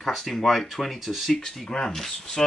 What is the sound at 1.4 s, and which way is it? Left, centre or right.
Speech, centre.